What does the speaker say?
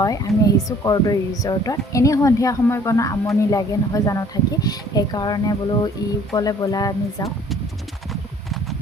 হয়, আমি আহিছোঁ কৰ্দৈ ৰিজৰ্টত। এনেই সন্ধিয়া সময়কণত আমনি লাগে নহয় জানো থাকি, সেইকাৰণে বোলো ই ক'লে ব'লা আমি যাওঁ।